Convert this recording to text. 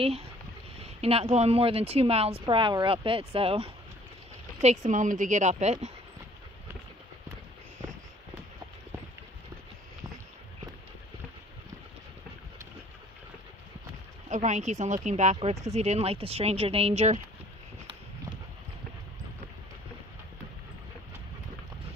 You're not going more than 2 miles per hour up it, so it takes a moment to get up it. Orion keeps on looking backwards because he didn't like the stranger danger.